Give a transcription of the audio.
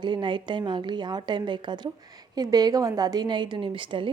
Night time ಆಗಲಿ, ಯಾವ time ಬೇಕಾದರೂ ಇದು ಬೇಗ ಒಂದು 15 ನಿಮಿಷದಲ್ಲಿ.